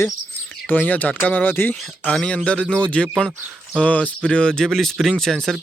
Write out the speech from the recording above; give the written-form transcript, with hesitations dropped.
તો અહીંયા ઝાટકા મારવાથી આની અંદરનો જે પણ જે પેલી સ્પ્રિંગ સેન્સર.